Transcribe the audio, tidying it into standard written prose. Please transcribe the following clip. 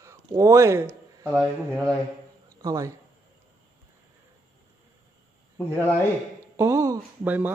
โอ้ย อะไรมึงเห็นอะไร อะไร มึงเห็นอะไร โอ้ใบไม้